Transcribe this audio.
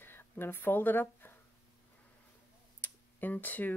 I'm going to fold it up into